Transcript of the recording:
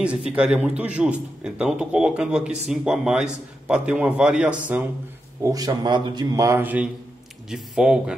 Ficaria muito justo. Então, eu estou colocando aqui 5 a mais para ter uma variação, ou chamado de margem de folga.